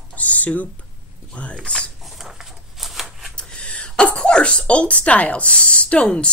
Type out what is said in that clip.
Soup was. Of course, old style stone